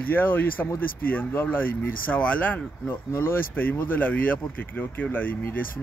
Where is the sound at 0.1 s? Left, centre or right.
Left.